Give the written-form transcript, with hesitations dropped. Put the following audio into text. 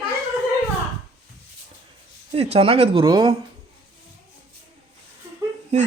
ಏ, ಚೆನ್ನಾಗದ್ ಗುರು.